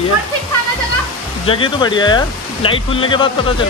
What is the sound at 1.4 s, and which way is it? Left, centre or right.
Speech, centre.